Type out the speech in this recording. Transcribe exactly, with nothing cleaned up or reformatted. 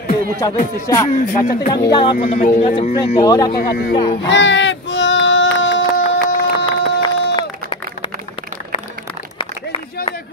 Muchas veces ya agachaste la mirada cuando me tenías enfrente, ahora cagate ya. ¡Tiempo! Decisión del